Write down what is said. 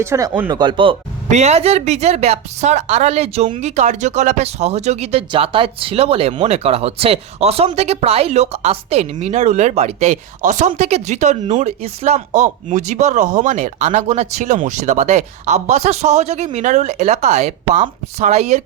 পেছনে অন্য গল্প। পেঁয়াজের বীজের ব্যবসার আড়ালে জঙ্গি কার্যকলাপে সহযোগীদের যাতায়াত ছিল বলে মনে করা হচ্ছে। অসম থেকে প্রায় লোক আসতেন মিনারুলের বাড়িতে। অসম থেকে ধৃত নূর ইসলাম ও মুজিবুর রহমানের আনাগোনা ছিল মুর্শিদাবাদে। আব্বাসের সহযোগী মিনারুল এলাকায় পাম্প সারাইয়ের।